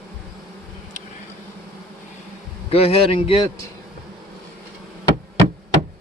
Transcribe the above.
Go ahead and get